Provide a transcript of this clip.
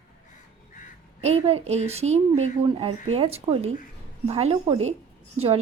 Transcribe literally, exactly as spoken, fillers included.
এইবার এই শিম, বেগুন আর পেঁয়াজ কলি ভালো করে জলে।